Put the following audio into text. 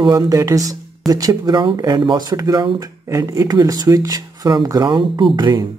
One that is the chip ground and MOSFET ground, and it will switch from ground to drain.